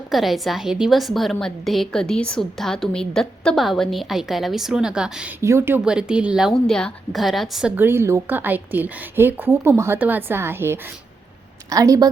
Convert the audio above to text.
करायचं आहे. दिवसभरमध्ये कधीसुद्धा तुम्ही दत्त बावनी ऐकायला विसरू नका. यूट्यूबवरती लावून द्या, घरात सगळी लोकं ऐकतील. हे खूप महत्त्वाचं आहे. आणि बघ.